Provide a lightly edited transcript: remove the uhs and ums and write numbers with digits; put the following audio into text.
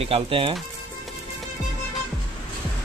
निकालते हैं।